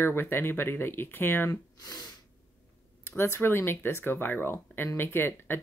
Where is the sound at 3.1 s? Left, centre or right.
Left.